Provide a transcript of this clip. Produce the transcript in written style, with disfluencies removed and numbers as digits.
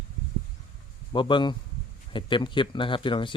บ่เบิ่งให้เต็มคลิปนะครับพี่น้อง